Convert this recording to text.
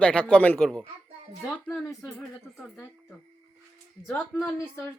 একটা কমেন্ট করব। যত্ন নিছস, সেটা তো তোর দায়িত্ব। যত্ন নিছস।